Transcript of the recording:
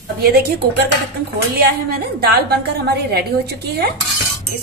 अब ये देखिए कुकर का ढक्कन खोल लिया है मैंने, दाल बनकर हमारी रेडी हो चुकी है।